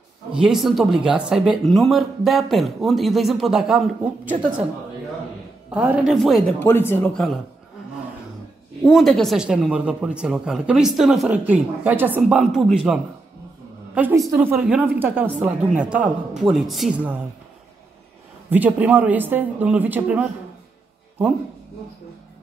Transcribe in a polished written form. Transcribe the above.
Ei sunt obligați să aibă număr de apel. Unde, de exemplu, dacă am un cetățean are nevoie de poliție locală, unde găsește numărul de poliție locală? Că nu-i stână fără câini, că aici sunt bani publici, doamnă. Aici nu-i stână fără... Eu n-am venit acasă la dumneata, la polițist, la... Viceprimarul este? Domnul viceprimar? Cum? Nu știu.